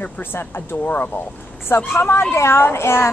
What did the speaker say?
100% adorable. So come on down and